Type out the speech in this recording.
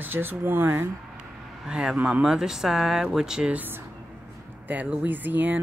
It's just one. I have my mother's side, which is that Louisiana.